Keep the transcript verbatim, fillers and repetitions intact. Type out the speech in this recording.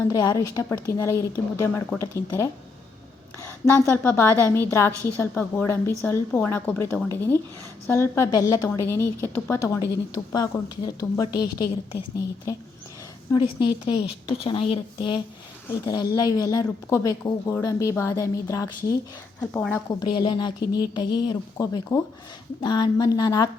ಅಂದರೆ ಯಾರೂ ಇಷ್ಟಪಟ್ಟು ತಿನ್ನಲ್ಲ, ಈ ರೀತಿ ಮುದ್ದೆ ಮಾಡಿಕೊಟ್ರೆ ತಿಂತಾರೆ. ನಾನು ಸ್ವಲ್ಪ ಬಾದಾಮಿ, ದ್ರಾಕ್ಷಿ, ಸ್ವಲ್ಪ ಗೋಡಂಬಿ, ಸ್ವಲ್ಪ ಒಣ ಕೊಬ್ಬರಿ ತೊಗೊಂಡಿದ್ದೀನಿ, ಸ್ವಲ್ಪ ಬೆಲ್ಲ ತೊಗೊಂಡಿದ್ದೀನಿ, ಇದಕ್ಕೆ ತುಪ್ಪ ತೊಗೊಂಡಿದ್ದೀನಿ. ತುಪ್ಪ ಹಾಕೊಂಡು ತಿಂದರೆ ತುಂಬ ಟೇಸ್ಟಿಯಾಗಿರುತ್ತೆ ಸ್ನೇಹಿತರೆ. ನೋಡಿ ಸ್ನೇಹಿತರೆ, ಎಷ್ಟು ಚೆನ್ನಾಗಿರುತ್ತೆ. ಈ ಥರ ಎಲ್ಲ ಇವೆಲ್ಲ ರುಬ್ಕೋಬೇಕು. ಗೋಡಂಬಿ, ಬಾದಾಮಿ, ದ್ರಾಕ್ಷಿ, ಸ್ವಲ್ಪ ಒಣ ಕೊಬ್ಬರಿ ಎಲ್ಲ ಹಾಕಿ ನೀಟಾಗಿ ರುಬ್ಕೋಬೇಕು. ನಾನು ನಾನು ಹಾಕ್ತಾ.